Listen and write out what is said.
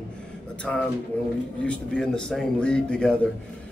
A time when we used to be in the same league together.